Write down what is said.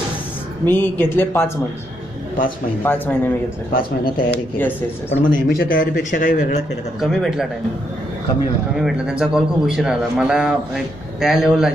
मी घेतले 5 मंथ. 5 महिने? 5 महिने मी घेतले. 5 महिने तयारी केली. Yes. पण मग नेहमीच्या तयारीपेक्षा काही वेगळं केलं का तुम्ही? कमी भेटला टाइम. कमी वेळ. कमी भेटला. त्यांचा कॉल खूप उशीर आला मला. एक त्या लेवलला.